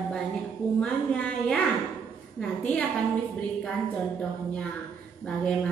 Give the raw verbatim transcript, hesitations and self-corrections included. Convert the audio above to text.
Banyak kumannya ya. Nanti akan Miss berikan contohnya. Bagaimana.